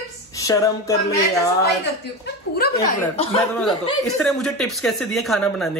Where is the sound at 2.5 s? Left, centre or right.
Left.